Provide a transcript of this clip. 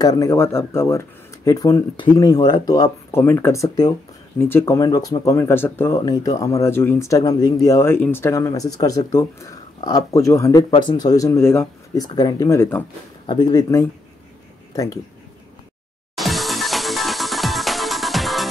करने के बाद आपका अगर हेडफोन ठीक नहीं हो रहा है तो आप कमेंट कर सकते हो, नीचे कमेंट बॉक्स में कमेंट कर सकते हो, नहीं तो हमारा जो इंस्टाग्राम लिंक दिया हुआ है इंस्टाग्राम में मैसेज कर सकते हो। आपको जो 100% सॉल्यूशन मिलेगा इसका गारंटी मैं देता हूँ। अभी के लिए इतना ही, thank you.